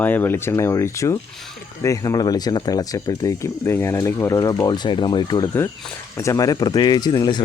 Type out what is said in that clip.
വെളിച്ചെണ്ണ ഒഴിച്ചു. നമ്മൾ വെളിച്ചെണ്ണ തിളച്ചപ്പോഴത്തേക്കും ഞാനതിലേക്ക് ഓരോരോ ബോൾസായിട്ട് നമ്മൾ ഇട്ട് കൊടുത്ത്. മച്ചന്മാരെ, പ്രത്യേകിച്ച് നിങ്ങൾ.